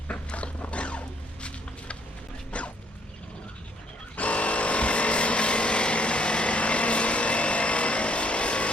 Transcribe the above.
(no speech)